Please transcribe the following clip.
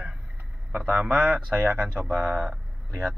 Pertama, saya akan coba lihat.